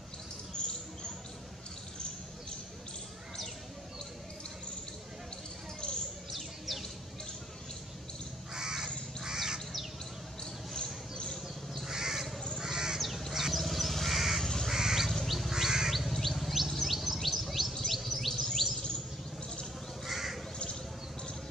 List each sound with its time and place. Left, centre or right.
0.6 s a sound: left
8.5 s crow: right
10.4 s a sound: left
11.9 s crow: centre
13.3 s vehicle: centre
13.6 s crow: centre
14.4 s crow: centre
14.7 s duck: centre
15.2 s goat: centre
15.5 s bird: centre
16.3 s bird: centre
17.8 s music: centre
18.3 s chirp tone: centre
20.1 s crow: centre